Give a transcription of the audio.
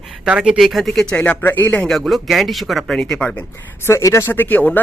তারা কিন্তু এখান থেকে চাইলে আপনারা এই লেহেঙ্গাগুলো গ্যারান্টি সহকারে আপনারা নিতে পারবেন। সো এটার সাথে কি ওড়না?